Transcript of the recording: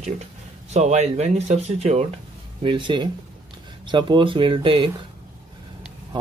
So while when you substitute, we'll see, suppose we'll take